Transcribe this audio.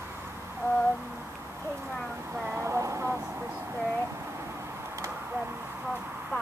Came round there, went past the strip, then past.